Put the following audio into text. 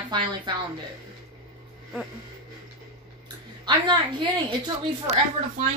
I finally found it. I'm not kidding. It took me forever to find.